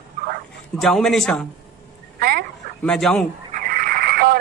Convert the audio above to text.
जाऊं मैं निशा? हैं? मैं जाऊं? और।